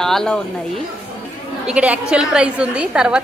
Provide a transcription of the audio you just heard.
చాలా ఉన్నాయి. ఇక్కడ యాక్చువల్ ప్రైస్ ఉంది, తర్వాత.